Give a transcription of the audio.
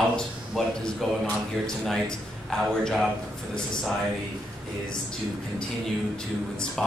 What is going on here tonight, our job for the society is to continue to inspire.